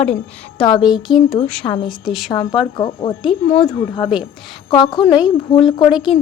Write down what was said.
করেন, তবেই কিন্তু স্বামী স্ত্রীর সম্পর্ক অতি মধুর হবে। কখনোই ভুল করে কিন্তু।